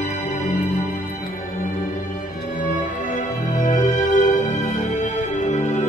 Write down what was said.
(no speech)